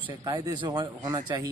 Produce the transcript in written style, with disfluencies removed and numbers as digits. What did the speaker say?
से कायदे से होना चाहिए।